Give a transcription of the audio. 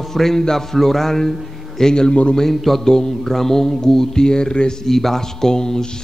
Ofrenda floral en el monumento a don Ramón Gutiérrez y Vasconcelos.